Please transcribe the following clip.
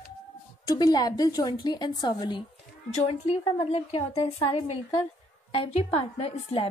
To be liable jointly and severally. Jointly का मतलब क्या होता है, सारे मिलकर every partner is liable.